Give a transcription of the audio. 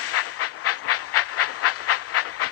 (no speech)